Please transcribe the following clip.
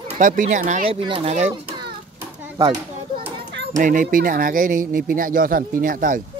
ទៅពីរអ្នកណាគេពីរអ្នកណាគេទៅនេះពីរអ្នកណាគេនេះពីរអ្នកយកសិនពីរអ្នកទៅ។